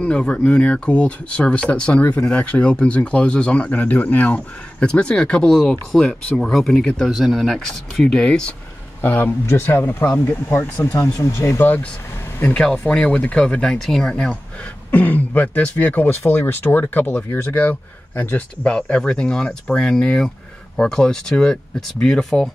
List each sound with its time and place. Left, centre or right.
0.0 s speech: centre
9.0 s speech: left
11.6 s speech: left
12.9 s speech: centre
14.1 s speech: centre
18.6 s speech: centre